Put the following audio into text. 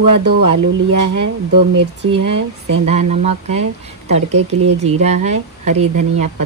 हुआ 2 आलू लिया है, 2 मिर्ची है, सेंधा नमक है, तड़के के लिए जीरा है, हरी धनिया।